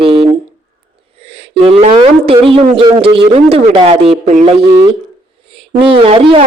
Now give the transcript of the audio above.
எல்லாம் தெரியும் என்று இருந்து விடாதே பிள்ளையே. நீ அறியாத.